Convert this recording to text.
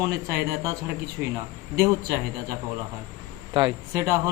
মনের চাহিদা, তাছাড়া কিছুই না, দেহর চাহিদা যাকে বলা হয়। তাই। সেটা।